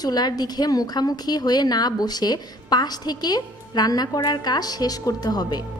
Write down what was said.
চুলার দিকে মুখামুখি হয়ে না বসে পাশ থেকে রান্না করার কাজ শেষ করতে হবে।